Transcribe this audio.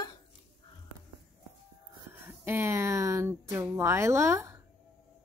And Delilah.